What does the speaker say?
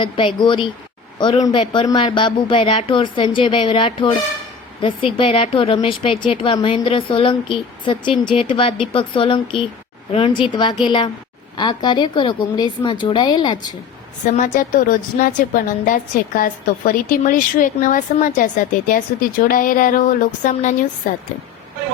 ભરતભાઈ ગોરી, અરુણભાઈ પરમાર, બાબુભાઈ રાઠોડ, સંજયભાઈ રાઠોડ, રસિકભાઈ રાઠોડ, રમેશભાઈ જેઠવા, મહેન્દ્ર સોલંકી, સચિન જેઠવા, દીપક સોલંકી, રણજીત વાઘેલા. આ કાર્યકરો કોંગ્રેસમાં જોડાયેલા છે. સમાચાર તો રોજના છે, પણ અંદાજ છે ખાસ. તો ફરીથી મળીશું એક નવા સમાચાર સાથે, ત્યાં સુધી જોડાયેલા રહો લોકસામના ન્યૂઝ સાથે.